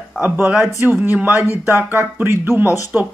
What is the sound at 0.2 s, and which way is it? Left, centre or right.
Speech, right.